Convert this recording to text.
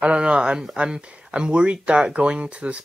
I don't know. I'm worried that going to this